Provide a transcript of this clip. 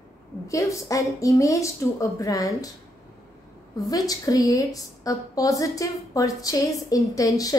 Gives an image to a brand which creates a positive purchase intention.